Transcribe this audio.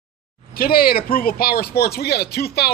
Today at Approval Power Sports, we got a